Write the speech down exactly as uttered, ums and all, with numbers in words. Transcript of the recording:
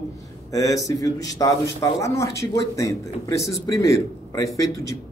é, Civil do Estado, está lá no artigo oitenta. Eu preciso primeiro, para efeito de